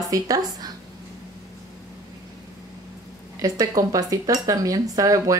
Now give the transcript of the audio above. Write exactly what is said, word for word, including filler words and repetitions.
Pasitas. Este con pasitas también sabe bueno.